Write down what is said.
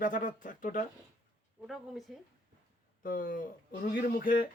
ব্যথাটা থাকতো ওটা? ওটাও কমেছে। তো রুগীর মুখে।